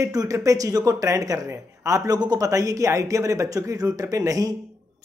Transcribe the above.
Twitter पे चीज़ों को ट्रेंड कर रहे हैं। आप लोगों को पता ही है कि आईटीआई वाले बच्चों की ट्विटर पे नहीं।